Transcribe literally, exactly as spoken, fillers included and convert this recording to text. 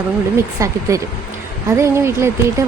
അതും കൂടി മിക്സാക്കി തരും. അത് കഴിഞ്ഞ് വീട്ടിലെത്തിയിട്ട്.